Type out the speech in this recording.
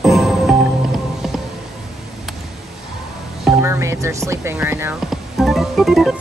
The mermaids are sleeping right now.